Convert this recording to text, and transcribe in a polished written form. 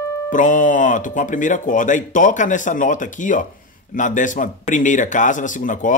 Pronto, com a primeira corda. Aí toca nessa nota aqui, ó, na 11ª casa, na segunda corda.